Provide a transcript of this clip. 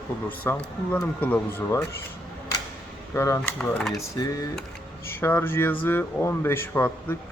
Olursam kullanım kılavuzu var. Garanti belgesi. Şarj cihazı 15 wattlık.